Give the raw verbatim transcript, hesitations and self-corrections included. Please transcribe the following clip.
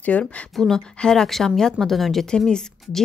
Istiyorum. Bunu her akşam yatmadan önce temiz cilt